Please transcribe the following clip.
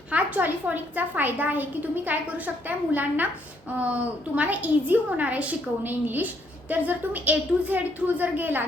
हा जॉलीफॉनिकचा फायदा आहे की तुम्ही काय करू शकताय, मुलांना तुम्हाला इझी होणार आहे शिकवणं इंग्लिश. तर जर तुम्ही A to Z through जर गेला.